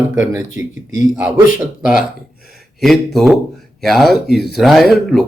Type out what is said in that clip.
करण्याची किती आवश्यकता आहे, हे तो ह्या इस्रायल.